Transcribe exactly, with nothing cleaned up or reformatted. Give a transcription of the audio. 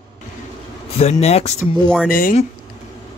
The next morning.